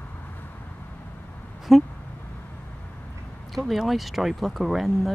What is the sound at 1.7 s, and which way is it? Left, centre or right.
Speech, centre.